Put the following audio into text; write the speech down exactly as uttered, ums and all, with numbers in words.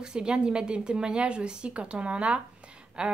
C'est bien d'y mettre des témoignages aussi quand on en a.